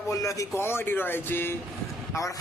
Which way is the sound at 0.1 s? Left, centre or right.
Left.